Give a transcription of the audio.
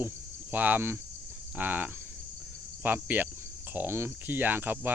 ความเปียกของขี้ยางครับว่า